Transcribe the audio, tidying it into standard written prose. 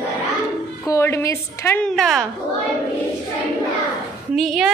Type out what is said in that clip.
Cold means ठंडा। Near.